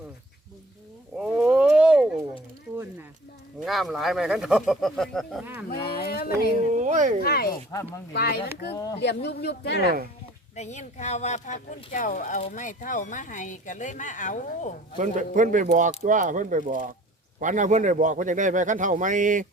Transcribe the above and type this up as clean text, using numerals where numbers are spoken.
โอ้ พูนน่ะ งามหลายไหมคันเฒ่า งามหลาย โอ้ย ใช่ ไปมันคือเหลี่ยมยุบยุบแท้ล่ะ ได้ยินข่าวว่าพระคุณเจ้าเอาไม้เท่ามาให้ก็เลยมาเอา เพิ่นไปบอกตัวเพิ่นไปบอกฝันว่าเพิ่นไปบอกเพิ่นอยากได้ไปคันเฒ่าไหม